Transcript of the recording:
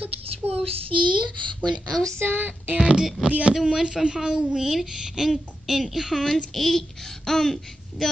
Cookies will see when Elsa and the other one from Halloween and Hans ate the.